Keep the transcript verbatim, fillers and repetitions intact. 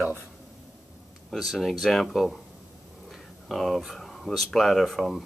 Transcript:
This is an example of the splatter from